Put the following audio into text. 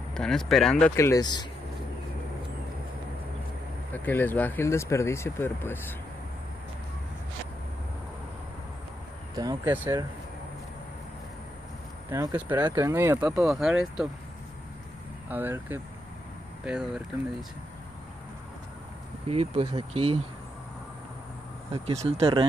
Están esperando a que les baje el desperdicio, pero pues tengo que esperar a que venga mi papá para bajar esto. A ver qué pedo, a ver qué me dice. Y pues aquí es el terreno.